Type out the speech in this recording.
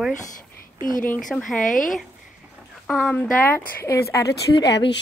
Horse eating some hay. That is Attitude Abby.